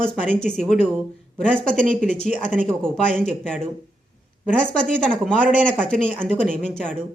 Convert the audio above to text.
స్మరించి శివుడు బృహస్పతిని పిలిచి అతనికి ఒక ఉపాయం చెప్పాడు. బృహస్పతి తన కుమారుడైన కచుని అందుకు నియమించాడు.